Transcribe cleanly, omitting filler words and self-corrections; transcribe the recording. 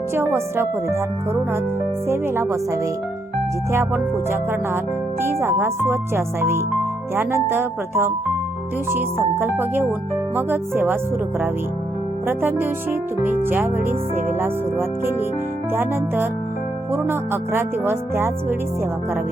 वस्त्र परिधान करूनच सेवेला बसावे. जिथे आपण पूजा करणार ती जागा स्वच्छ असावी. त्यानंतर प्रथम दिवशी संकल्प घेऊन मगच सेवा सुरू करावी. प्रथम दिवशी तुम्ही ज्यावेळी सेवेला सुरुवात केली, त्यानंतर पूर्ण 11 दिवस त्याच वेळी सेवा करावी.